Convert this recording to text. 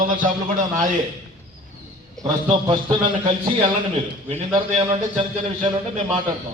షాపులు కూడా నాయే. ప్రస్తుతం ఫస్ట్ నన్ను కలిసి వెళ్ళండి. మీరు వెళ్ళిన తర్వాత ఏమంటే చిన్న చిన్న విషయాలు ఉంటే మేము మాట్లాడతాం.